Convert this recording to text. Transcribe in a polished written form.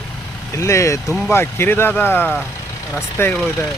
ಇಲ್ಲಿ ತುಂಬ ಕಿರಿದಾದ ರಸ್ತೆಗಳು ಇದೆ.